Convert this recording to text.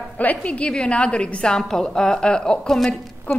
Let me give you another example.